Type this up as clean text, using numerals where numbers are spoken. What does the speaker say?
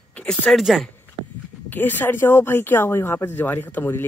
कि इस साइड जाए कि इस साइड जाओ भाई, क्या भाई वहाँ पे तो ज्वारी खत्म हो रही।